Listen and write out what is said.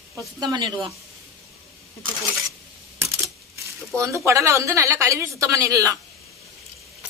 இப்போ சுத்தம் பண்ணிடுவோம். இப்போ வந்து குடலை வந்து நல்லா கழுவி சுத்தம் பண்ணிடலாம்.